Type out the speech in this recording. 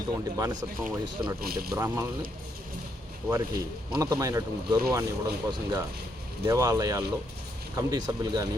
అటువంటి బానిసత్వం వహిస్తున్నటువంటి బ్రాహ్మణుల్ని వారికి ఉన్నతమైనటువంటి గౌరవాన్ని ఇవ్వడం కోసంగా దేవాలయాల్లో కమిటీ సభ్యులు కానీ.